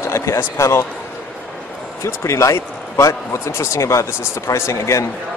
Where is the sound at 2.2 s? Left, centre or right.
Left.